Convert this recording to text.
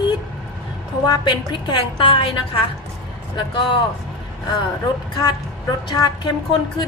ด เพราะว่าเป็นพริกแกงใต้นะคะ แล้วก็ รสชาติเข้มข้นขึ้น